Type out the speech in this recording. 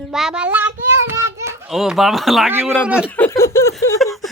বাবা লাগে। ও বাবা লাগে ওরা।